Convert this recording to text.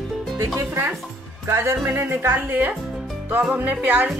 देखिए फ्रेंड्स, गाजर मैंने निकाल लिए। तो अब हमने प्याज